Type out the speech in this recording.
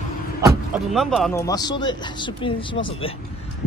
あとナンバー、抹消で出品しますんで。